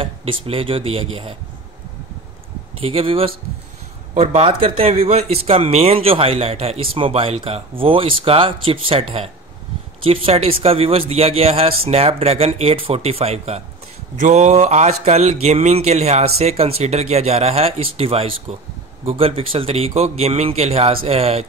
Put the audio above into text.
Display जो दिया गया है, ठीक है व्यूअर्स। और बात करते हैं व्यूअर्स, इसका मेन जो हाईलाइट है इस मोबाइल का वो इसका चिपसेट है। चिपसेट इसका व्यूअर्स दिया गया है स्नैपड्रैगन 845 का, जो आजकल गेमिंग के लिहाज से कंसीडर किया जा रहा है इस डिवाइस को, गूगल पिक्सल 3 को गेमिंग के लिहाज।